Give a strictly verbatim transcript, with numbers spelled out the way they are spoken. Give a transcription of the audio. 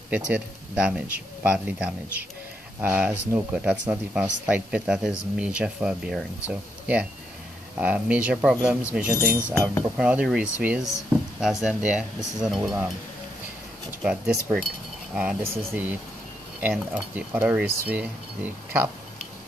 Pitted, damaged, badly damaged. Uh, it's no good. That's not even a slight pit, that is major for a bearing. So yeah, uh, major problems, major things. I've broken out the raceways. That's them there. This is an old arm. It's got disc brake. Uh, this is the end of the other raceway, the cap.